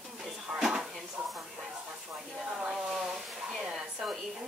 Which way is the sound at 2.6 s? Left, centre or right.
Centre.